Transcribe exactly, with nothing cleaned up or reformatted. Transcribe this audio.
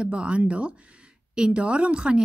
Behandel en daarom gaan jy.